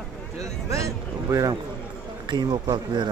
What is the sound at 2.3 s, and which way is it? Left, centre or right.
Speech, right.